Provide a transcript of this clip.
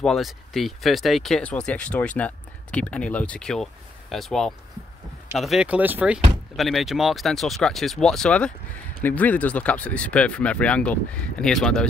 Well as the first aid kit, as well as the extra storage net to keep any load secure as well. Now the vehicle is free of any major marks, dents or scratches whatsoever, and it really does look absolutely superb from every angle. And here's one of those.